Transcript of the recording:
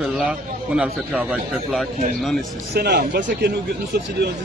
La pou n al fè travay pèp la ki nan nesesite. Sena, m panse ke nou soti de yon.